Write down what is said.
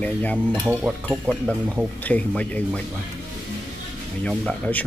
អ្នកញ៉ាំម្ហូបគាត់ខុកគាត់ដឹងម្ហូបថេសមិនអីមិនបាទខ្ញុំដាក់ទៅ។